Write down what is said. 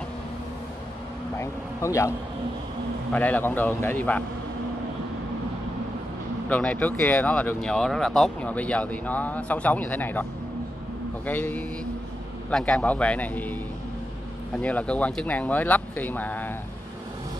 Bảng hướng dẫn. Và đây là con đường để đi vào. Đường này trước kia nó là đường nhựa rất là tốt, nhưng mà bây giờ thì nó xấu xấu như thế này rồi. Còn cái lan can bảo vệ này thì hình như là cơ quan chức năng mới lắp khi mà.